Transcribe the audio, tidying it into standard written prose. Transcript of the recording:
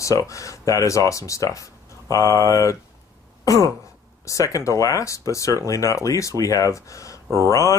So that is awesome stuff. Second to last, but certainly not least, we have Ron.